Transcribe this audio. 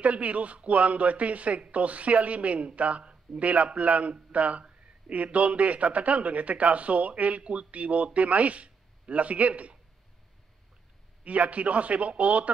El virus cuando este insecto se alimenta de la planta donde está atacando, en este caso el cultivo de maíz. La siguiente. Y aquí nos hacemos otra.